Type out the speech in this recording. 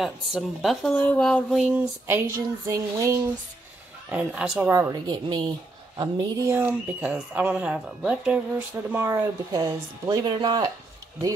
Got some Buffalo Wild Wings, Asian Zing Wings, and I told Robert to get me a medium because I want to have leftovers for tomorrow because, believe it or not, these